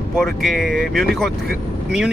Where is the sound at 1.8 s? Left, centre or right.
Centre.